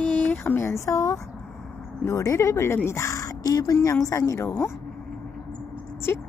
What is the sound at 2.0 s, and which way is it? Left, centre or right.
Speech, left.